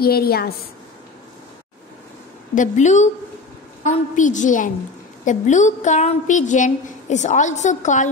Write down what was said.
Areas. The blue crowned pigeon. The blue crowned pigeon is also called